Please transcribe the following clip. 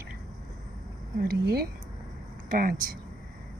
और ये 5।